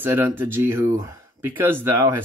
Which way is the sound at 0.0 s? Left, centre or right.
Centre.